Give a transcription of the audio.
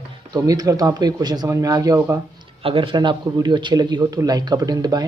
तो उम्मीद करता हूँ आपको ये क्वेश्चन समझ में आ गया होगा। अगर फ्रेंड आपको वीडियो अच्छी लगी हो तो लाइक का बटन दबाएं।